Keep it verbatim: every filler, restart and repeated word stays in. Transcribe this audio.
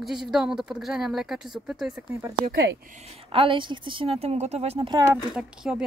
Gdzieś w domu do podgrzania mleka czy zupy, to jest jak najbardziej okej. Ale jeśli chce się na tym ugotować naprawdę taki obiad,